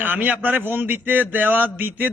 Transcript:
আমি আপনারে ফোন দিতে দেওয়া দিতে।